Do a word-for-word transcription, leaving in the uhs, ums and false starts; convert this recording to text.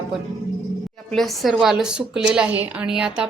आपण आपलं सर्व आलं सुकलेलं आहे आणि आता.